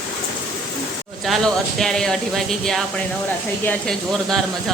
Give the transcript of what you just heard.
તો ચાલો, અત્યારે 2:30 વાગી ગયા, આપણે નવરા થઈ ગયા છે. જોરદાર મજા.